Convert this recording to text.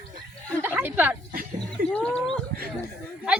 আমি তো হাইপার।